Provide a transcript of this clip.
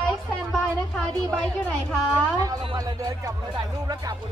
Stand by นะคะดีไบค์อยู่ไหนคะ เอารางวัลเลยเดินกลับมาถ่ายรูปแล้วกลับ.